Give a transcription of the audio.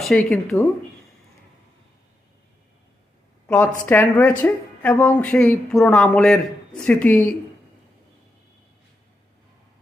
পাশেই কিন্তু cloth stand রয়েছে এবং সেই পুরোনো আমলের স্মৃতি।